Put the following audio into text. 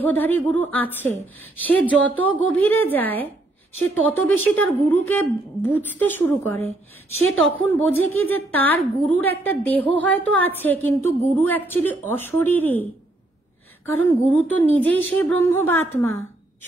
দেহধারী গুরু আছে। সে যত গভীরে যায় সে তত বেশি তার গুরুকে বুঝতে শুরু করে। সে তখন বোঝে কি যে তার গুরুর একটা দেহ হয়তো আছে, কিন্তু গুরু অ্যাকচুয়ালি অশরীরী, কারণ গুরু তো নিজেই সেই ব্রহ্ম বা আত্মা।